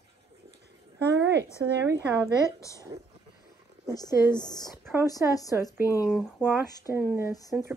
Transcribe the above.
All right, so there we have it. This is processed, so it's being washed in the